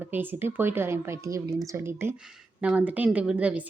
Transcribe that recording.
பேசிட்டு போயிட்டு வரேன் பாட்டி அப்படின்னு சொல்லிட்டு நான் வந்துட்டு இந்த வீடு தான்.